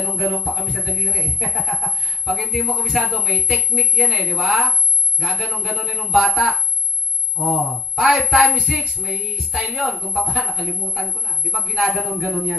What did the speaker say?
Ganon-ganon pa kami sa daliri. Pag hindi mo kabisado, may technique yan eh, di ba? Gaganon-ganon ng bata. Oh, 5 times 6, may style yon. Kung pa nakalimutan ko na. Di ba ginaganon-ganon yan?